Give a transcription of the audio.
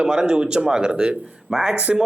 மறைஞ்சு உச்சமாகிறது. மேக்சிமம்.